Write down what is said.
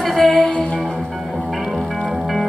Today.